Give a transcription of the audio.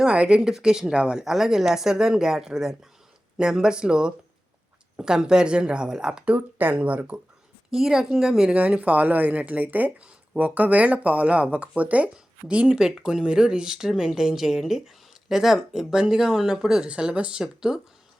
Identification రావాలి. అలాగే lesser than, greater than నెంబర్స్లో comparison రావాలి అప్ టు 10 వరకు. ఈ రకంగా మీరు కానీ ఫాలో అయినట్లయితే, ఒకవేళ ఫాలో అవ్వకపోతే దీన్ని పెట్టుకుని మీరు రిజిస్టర్ మెయింటైన్ చేయండి. లేదా ఇబ్బందిగా ఉన్నప్పుడు సిలబస్ చెప్తూ.